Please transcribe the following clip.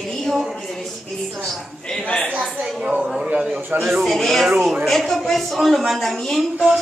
Hijo y del Espíritu Santo. Gloria a Dios, Y se lee así. Aleluya. Estos pues son los mandamientos.